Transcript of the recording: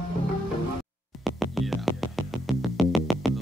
Yeah.